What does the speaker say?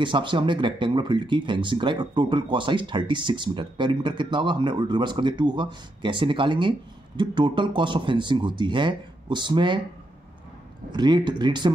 हिसाब से हमने एक रेक्टेंगुलर फील्ड की फेंसिंग कराई और total cost size 36 metre. Perimeter कितना होगा, हमने रिवर्स कर दिया 2 होगा। कैसे निकालेंगे, जो total cost of fencing होती है उसमें रेट से।